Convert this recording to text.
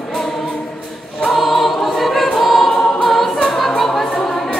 Chantons et buvons.